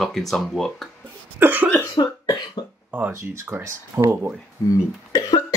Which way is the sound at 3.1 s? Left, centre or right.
Right.